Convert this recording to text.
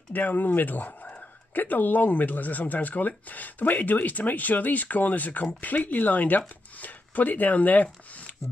Down the middle. Get the long middle, as I sometimes call it. The way to do it is to make sure these corners are completely lined up. Put it down there.